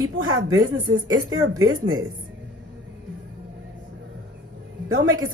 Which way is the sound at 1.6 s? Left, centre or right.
Right.